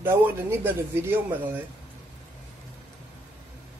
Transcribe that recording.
Daar hoorde niet bij de video, maar allee.